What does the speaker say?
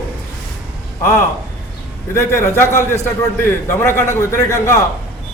ఏదైతే రజాకాలు చేసినటువంటి దమనకాండకు వ్యతిరేకంగా.